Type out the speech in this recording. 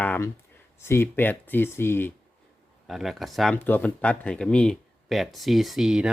48 44 แล้วก็สามตัวเพิ่นตัดให้ก็มี 844 น